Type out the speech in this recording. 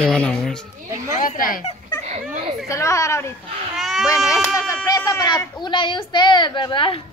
Lleva la bolsa. ¿Qué trae? Se lo vas a dar ahorita. Bueno, es una sorpresa para una de ustedes, ¿verdad?